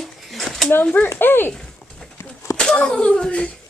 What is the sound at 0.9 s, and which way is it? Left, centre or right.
Speech, left.